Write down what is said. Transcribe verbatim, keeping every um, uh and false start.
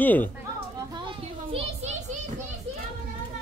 Sí, sí, sí, sí, sí.